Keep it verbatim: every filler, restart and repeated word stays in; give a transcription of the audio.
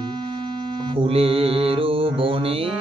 ফুলের বনে।